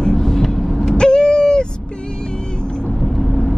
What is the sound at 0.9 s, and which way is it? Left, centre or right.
Owl, left.